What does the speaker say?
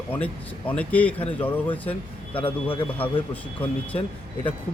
অনেকেই এখানে জড়ো হয়েছেন, তারা দুভাগে ভাগ হয়ে প্রশিক্ষণ নিচ্ছেন। এটা খুব।